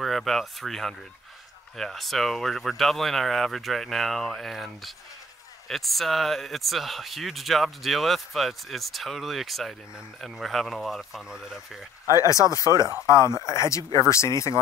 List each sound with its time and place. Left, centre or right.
0.0 s speech: centre
12.1 s speech: left